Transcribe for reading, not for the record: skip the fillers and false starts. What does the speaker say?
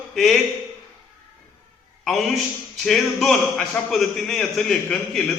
1 अंश छेद 2 अशा पद्धतीने याचं लेखन केलं.